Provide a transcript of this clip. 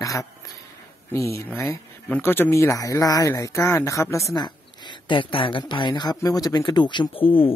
นะครับ นี่เห็นไหมมันก็จะมีหลายลายหลายก้านนะครับ ลักษณะ แตกต่างกันไปนะครับ ไม่ว่าจะเป็นกระดูกชมพู